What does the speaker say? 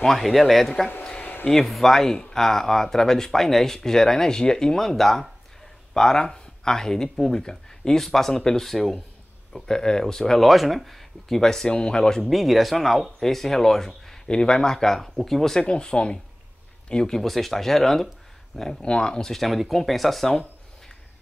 Com a rede elétrica e vai, através dos painéis, gerar energia e mandar para a rede pública. Isso passando pelo seu relógio, né? Que vai ser um relógio bidirecional. Esse relógio ele vai marcar o que você consome e o que você está gerando, né? Um sistema de compensação.